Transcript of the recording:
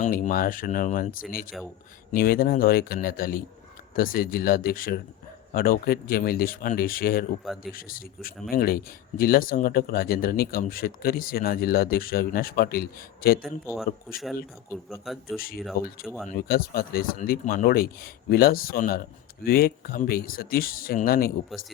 मागणी महाराष्ट्र नवनिर्माण सेनेच्या निवेदनाद्वारे करण्यात आली. तसेच जिल्हाध्यक्ष ॲडव्होकेट जमील देशपांडे, शहर उपाध्यक्ष श्रीकृष्ण मेंगडे, जिल्हा संघटक राजेंद्र निकम, शेतकरी सेना जिल्हाध्यक्ष अविनाश पाटील, चैतन पवार, खुशाल ठाकूर, प्रकाश जोशी, राहुल चव्हाण, विकास पात्रे, संदीप मांडोळे, विलास सोनार, विवेक खांबे, सतीश शेंगदाणे उपस्थित.